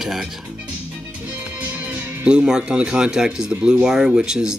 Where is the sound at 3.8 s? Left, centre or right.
Centre.